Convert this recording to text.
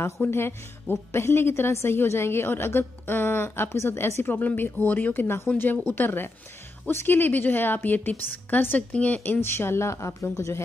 नाखून है वो पहले की तरह सही हो जाएंगे। और अगर आपके साथ ऐसी प्रॉब्लम भी हो रही हो कि नाखून जो है वो उतर रहा है, उसके लिए भी जो है आप ये टिप्स कर सकती हैं। इंशाल्लाह आप लोगों को जो है।